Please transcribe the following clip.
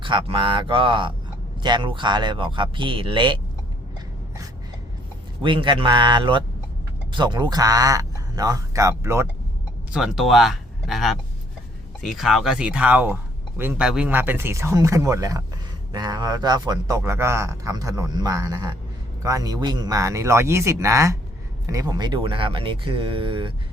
ขับมาก็แจ้งลูกค้าเลยบอกครับพี่เละ วิ่งกันมารถ ส่งลูกค้าเนาะกับรถ ส่วนตัวนะครับ สีขาวกับสีเทา วิ่งไปวิ่งมาเป็นสีส้มกันหมดแล้วนะฮะเพราะว่าฝนตกแล้วก็ทำถนนมานะฮะก็อันนี้วิ่งมาใน120นะ อันนี้ผมให้ดูนะครับ อันนี้คือ